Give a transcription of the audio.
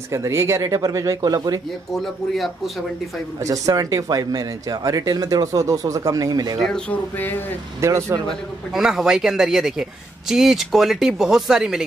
इसके अंदर ये क्या रेट है परवेज भाई कोल्हापुरी? ये कोल्हापुरी आपको 75 रुपीज़। अच्छा 75 में रेंज है और रिटेल में 150-200 से कम नहीं मिलेगा। 150 रुपये, 150 रुपये ना हवाई के अंदर। ये देखिए चीज क्वालिटी बहुत सारी मिलेगी।